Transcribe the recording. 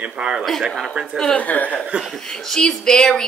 Empire, like that kind of princess? She's very